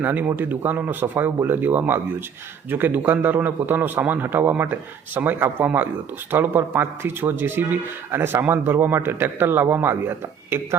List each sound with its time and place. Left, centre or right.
0.0 s speech: right